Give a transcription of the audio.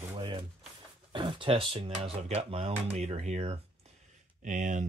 The way I'm testing that is I've got my ohmmeter here, and